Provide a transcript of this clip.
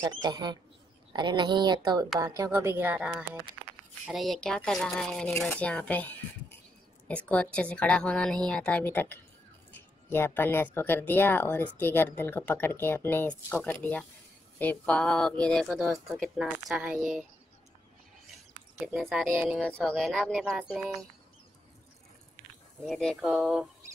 करते हैं। अरे नहीं, ये तो बाकियों को भी गिरा रहा है। अरे ये क्या कर रहा है एनिमल्स यहाँ पे, इसको अच्छे से खड़ा होना नहीं आता अभी तक। ये अपन ने इसको कर दिया और इसकी गर्दन को पकड़ के अपने इसको कर दिया। अरे वाह, ये देखो दोस्तों कितना अच्छा है ये। कितने सारे एनिमल्स हो गए ना अपने पास में। ये देखो।